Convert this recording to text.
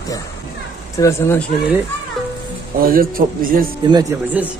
Tıraşlanan şeyleri alacağız, toplayacağız, yemek yapacağız.